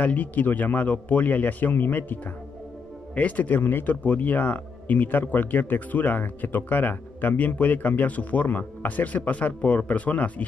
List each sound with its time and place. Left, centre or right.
0.0 s speech: left
3.2 s speech: left